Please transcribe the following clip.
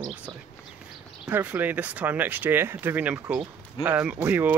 So hopefully this time next year, Divina McCool, we will.